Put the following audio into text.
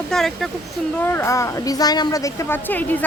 মধ্যে আরেকটা খুব সুন্দর ডিজাইন আমরা দেখতে পাচ্ছি। এই।